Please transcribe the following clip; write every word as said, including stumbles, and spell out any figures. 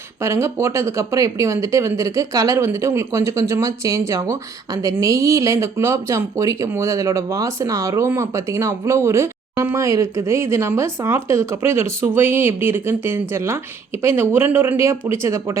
பாருங்கள், போட்டதுக்கப்புறம் எப்படி வந்துட்டு வந்திருக்கு. கலர் வந்துட்டு உங்களுக்கு கொஞ்சம் கொஞ்சமாக சேஞ்ச் ஆகும். அந்த நெய்யில் இந்த குலாப் ஜாம் பொரிக்கும் போது அதோட வாசனை, அரோமா பார்த்திங்கன்னா அவ்வளோ ஒரு மணமாக இருக்குது. இது நம்ம சாப்பிட்டதுக்கப்புறம் இதோட சுவையும் எப்படி இருக்குன்னு தெரிஞ்சிடலாம். இப்போ இந்த உருண்டை உருண்டையாக பிடிச்சதை போட்ட.